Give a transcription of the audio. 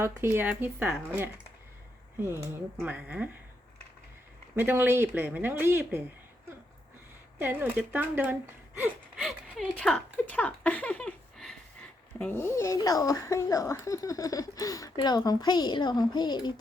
เคลียร์พี่สาวเนี่ย นี่ลูกหมา ไม่ต้องรีบเลย ไม่ต้องรีบเลย เดี๋ยวหนูจะต้องโดน เฉาะเฉาะ ไอ้โหลไอ้โหล โหลของพี่โหลของพี่ดี